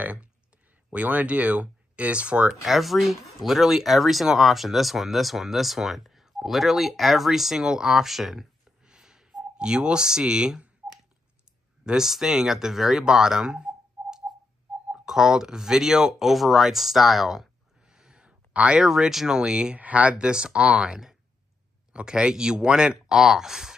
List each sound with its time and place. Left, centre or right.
0.8 s speech: right
2.6 s speech: centre
8.8 s a sound: centre
11.8 s speech: centre
13.0 s a sound: centre
15.0 s speech: centre
18.2 s a sound: right
18.8 s speech: centre
19.8 s speech: right; by 23.7 s centre